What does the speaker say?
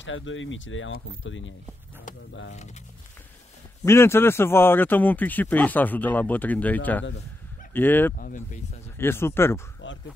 Ăștia doi mici de i-am acum, tot din ei. Da. Bineînțeles să vă arătăm un pic și peisajul de la Bătrân de aici. Da. Avem peisaje E superb. Foarte.